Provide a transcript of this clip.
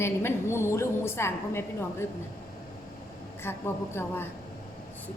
นี่มันหูหนูหรือหูช้างพ่อแม่พี่น้องเอ้ย พุ้นน่ะ คักบ่พวกเจ้าว่า สุด